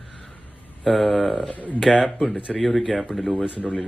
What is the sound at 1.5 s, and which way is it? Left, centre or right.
Speech, left.